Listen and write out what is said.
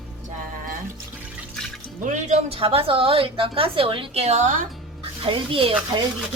자, 물 좀 잡아서 일단 가스에 올릴게요. 갈비예요, 갈비.